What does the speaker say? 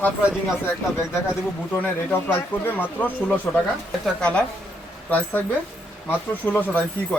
Surprising আছে, একটা bag দেখা দেবো বুটনের, এটাও প্রাইস পড়বে মাত্র 1600 টাকা। একটা কালার, প্রাইস থাকবে মাত্র 1600 টাকা। কি কয়?